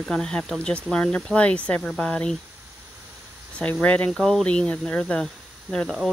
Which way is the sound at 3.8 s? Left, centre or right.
Centre.